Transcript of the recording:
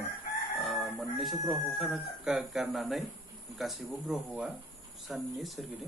मोननैसो ग्रहखौ गारनानै गासैबो ग्रहआ साननि सोरगिदिं।